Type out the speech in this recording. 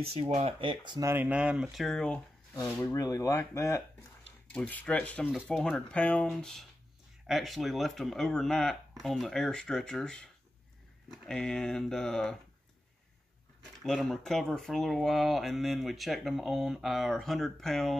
BCY X99 material. We really like that. We've stretched them to 400 pounds. Actually left them overnight on the air stretchers and let them recover for a little while, and then we checked them on our 100-pound